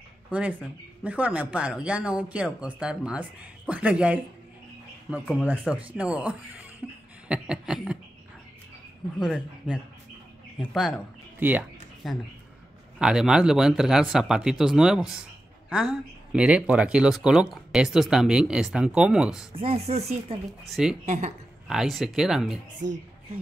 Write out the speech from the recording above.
Por eso, mejor me paro, ya no quiero acostar más cuando ya es como las 2. No. Mejor me paro. Tía. Ya no. Además le voy a entregar zapatitos nuevos. Ajá. Mire, por aquí los coloco. Estos también están cómodos. Sí, sí, también. Sí. Ajá. Ahí se quedan, mire. Sí.